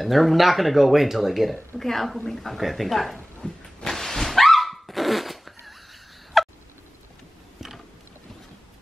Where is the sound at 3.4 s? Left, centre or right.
Left.